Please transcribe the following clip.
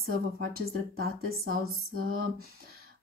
Să vă faceți dreptate sau să